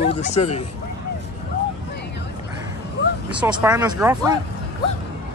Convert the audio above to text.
The city. You saw Spider-Man's girlfriend?